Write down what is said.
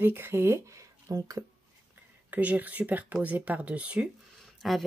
Créé, donc que j'ai superposé par-dessus.